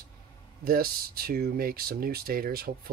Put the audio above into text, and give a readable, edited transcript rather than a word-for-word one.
this to make some new stators, hopefully.